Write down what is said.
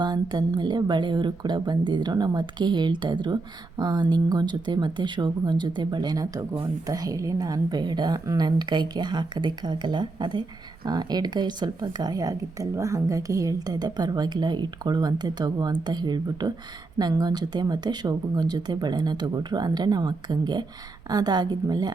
ಅಂತಂದಮೇಲೆ ಬಳೆಯವರು ಕೂಡ ಬಂದಿದ್ದರು. ನಮ್ಮ ಅತ್ತಿಗೆ ಹೇಳ್ತಾಯಿದ್ರು, ನಿಂಗೊಂದು ಜೊತೆ ಮತ್ತು ಶೋಭಗೊಂದು ಜೊತೆ ಬಳೆನ ತಗೋ ಅಂತ ಹೇಳಿ. ನಾನು ಬೇಡ, ನನ್ನ ಕೈಗೆ ಹಾಕೋದಕ್ಕಾಗಲ್ಲ, ಅದೇ ಎಡಗೈ ಸ್ವಲ್ಪ ಗಾಯ ಆಗಿತ್ತಲ್ವ, ಹಾಗಾಗಿ ಹೇಳ್ತಾಯಿದ್ದೆ. ಪರವಾಗಿಲ್ಲ ಇಟ್ಕೊಳ್ಳುವಂತೆ ತಗೋ ಅಂತ ಹೇಳಿಬಿಟ್ಟು ನಂಗೊಂದು ಜೊತೆ ಮತ್ತು ಶೋಭಂಗೊಂದು ಜೊತೆ ಬಳೆನ ತೊಗೊಟ್ರು, ಅಂದರೆ ನಮ್ಮ ಅಕ್ಕಂಗೆ. ಅದಾಗಿದ್ಮೇಲೆ.